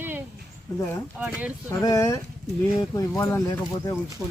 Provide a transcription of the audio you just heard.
అంతే. సరే, నీకు ఇవ్వాలని లేకపోతే ఉంచుకో.